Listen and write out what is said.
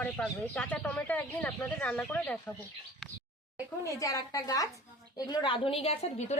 পরে পাকবে। এই কাঁচা টমেটো একদিন আপনাদের রান্না করে দেখাবো। দেখুন এই যে আর একটা গাছ, এগুলো রাঁধুনি গাছের ভিতরে।